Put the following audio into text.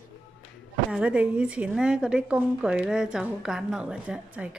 嗱，佢哋以前咧嗰啲工具咧就好簡陋嘅啫，就係。